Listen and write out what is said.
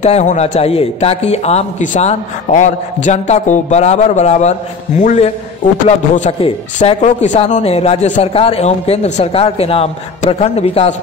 तय होना चाहिए ताकि आम किसान और जनता को बराबर बराबर मूल्य उपलब्ध हो सके। सैकड़ों किसानों ने राज्य सरकार एवं केंद्र सरकार के नाम प्रखंड विकास।